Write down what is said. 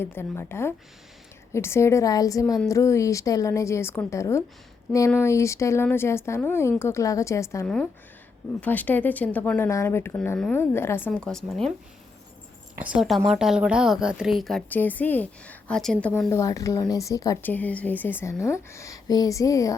అనమాట. ఇటు సైడ్ రాయలసీమ అందరూ ఈ స్టైల్లోనే చేసుకుంటారు. నేను ఈ స్టైల్లోనూ చేస్తాను, ఇంకొకలాగా చేస్తాను. ఫస్ట్ అయితే చింతపండు నానబెట్టుకున్నాను రసం కోసమని. సో టమాటాలు కూడా ఒక 3 కట్ చేసి ఆ చింతపండు వాటర్లోనేసి కట్ చేసేసి వేసేసాను. వేసి.